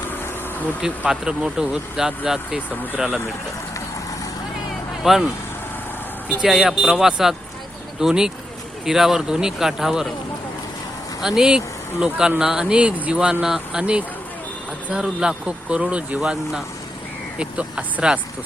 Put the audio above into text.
मोठी पात्र मोठं होत जात जात ते समुद्राला मिळतं. पण तिच्या या प्रवासात दोन्ही तीरावर, दोन्ही काठावर अनेक लोकांना, अनेक जीवांना, अनेक हजारो, लाखो, करोडो जीवांना एक तो आसरा असतो.